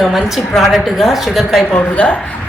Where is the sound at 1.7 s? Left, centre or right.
Left.